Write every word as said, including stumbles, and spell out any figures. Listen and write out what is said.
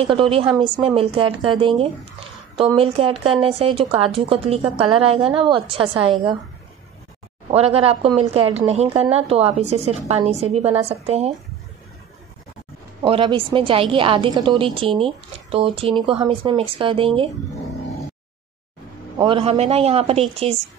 कटोरी हम इसमें मिल्क ऐड कर देंगे। तो मिल्क ऐड करने से जो काजू कतली का कलर आएगा ना वो अच्छा सा आएगा। और अगर आपको मिल्क ऐड नहीं करना तो आप इसे सिर्फ पानी से भी बना सकते हैं। और अब इसमें जाएगी आधी कटोरी चीनी। तो चीनी को हम इसमें मिक्स कर देंगे। और हमें ना यहाँ पर एक चीज़।